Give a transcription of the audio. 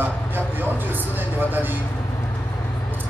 約40数年にわたり。